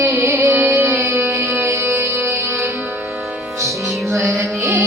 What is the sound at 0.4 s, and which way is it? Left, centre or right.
Music, right.